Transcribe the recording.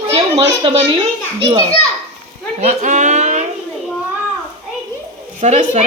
કેવું મસ્ત બન્યું, જુઓ. હા, સરસ સરસ.